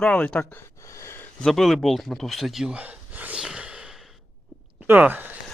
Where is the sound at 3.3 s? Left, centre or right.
Centre.